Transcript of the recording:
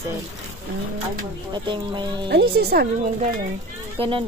Ito yung may... Ano yung sinasabi mong gano'n? Ganun.